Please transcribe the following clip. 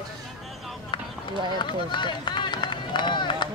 एअरफोर्सच्या.